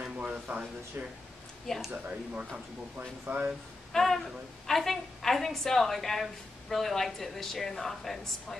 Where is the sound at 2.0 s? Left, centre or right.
Right.